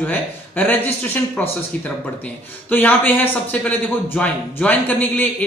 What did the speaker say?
जो है registration process की तरफ बढ़ते हैं। तो यहाँ पे है सबसे पहले देखो ज्वाइन करने के लिए।